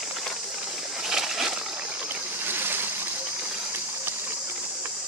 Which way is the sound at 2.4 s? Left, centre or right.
Right.